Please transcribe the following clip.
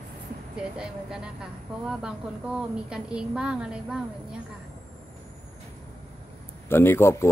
เสียใจเหมือนกันนะคะ เพราะว่าบางคนก็มีกันเองบ้างอะไรบ้างแบบนี้ค่ะ ตอนนี้ครอบครัว